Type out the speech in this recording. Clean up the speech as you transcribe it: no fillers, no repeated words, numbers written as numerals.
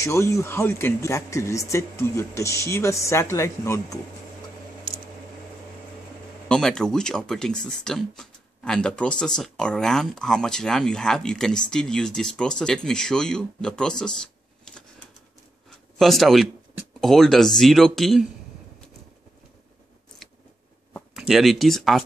Show you how you can do factory reset to your Toshiba Satellite notebook. No matter which operating system and the processor or RAM, how much RAM you have, you can still use this process. Let me show you the process. First, I will hold the 0 key. Here it is.